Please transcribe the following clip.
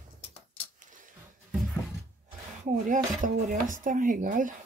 Ori asta, ori asta, egal.